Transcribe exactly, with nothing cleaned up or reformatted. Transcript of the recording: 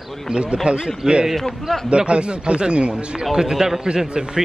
The, the Palestinian, yeah, yeah, yeah. The no, Palest no, Palestinian ones. Because that represents them.